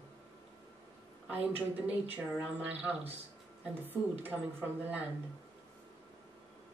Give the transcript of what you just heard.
I enjoyed the nature around my house and the food coming from the land.